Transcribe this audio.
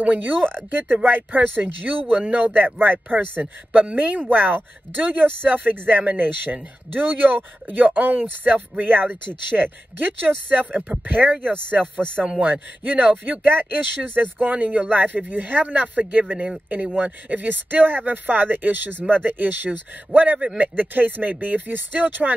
When you get the right person, you will know that right person. But meanwhile, do your self-examination. Do your own self-reality check. Get yourself and prepare yourself for someone. You know, if you got issues that's going in your life, if you have not forgiven anyone, if you're still having father issues, mother issues, whatever the case may be, if you're still trying